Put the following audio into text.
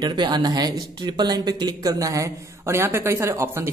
पे आना है, इस ट्रिपल लाइन पे क्लिक करना है और यहाँ पे कई सारे ऑप्शन।